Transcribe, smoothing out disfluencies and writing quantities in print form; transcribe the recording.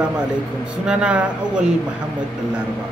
Alaikum, sunana Awal Muhammad Laraba.